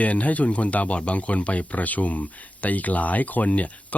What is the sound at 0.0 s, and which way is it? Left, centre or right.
Speech, left.